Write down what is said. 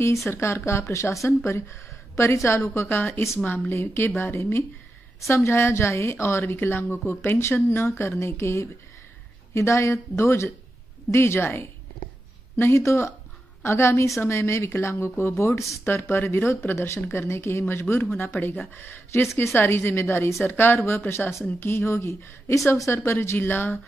कि सरकार का प्रशासन पर परिचालकों का इस मामले के बारे में समझाया जाए और विकलांगों को पेंशन न करने के हिदायत दी जाए, नहीं तो आगामी समय में विकलांगों को बोर्ड स्तर पर विरोध प्रदर्शन करने के मजबूर होना पड़ेगा, जिसकी सारी जिम्मेदारी सरकार व प्रशासन की होगी। इस अवसर पर जिला।